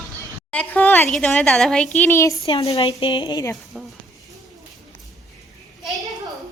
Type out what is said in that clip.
দেখো আজকে তোমাদের দাদাভাই কি নিয়ে এসেছে আমাদের বাড়িতে, এই দেখো। এই দেখো।